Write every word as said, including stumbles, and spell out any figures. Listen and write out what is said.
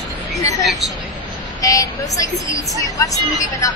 Actually. And most likely to watch the movie but not